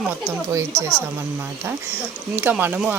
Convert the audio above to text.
మొత్తం పోయిచ్చేసామన్నమాట. ఇంకా మనము.